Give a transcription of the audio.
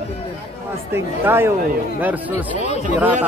Astig tayo versus Pirata.